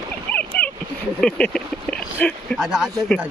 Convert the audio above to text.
आता असंच.